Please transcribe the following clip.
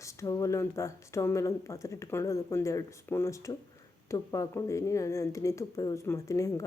Stove ಮೇಲೆ ಒಂದು ಪಾತ್ರೆ ಇಟ್ಕೊಂಡು ಅದಕ್ಕೊಂದು 2 ಸ್ಪೂನಷ್ಟು ತುಪ್ಪ ಹಾಕ್ಕೊಂಡಿದ್ದೀನಿ. ನಾನು ನಂದಿನಿ ತುಪ್ಪ ಯೂಸ್ ಮಾಡ್ತೀನಿ. ಹಂಗಾಗಿ.